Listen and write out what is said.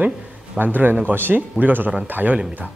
만들어내는 것이 우리가 조절한 다이얼입니다.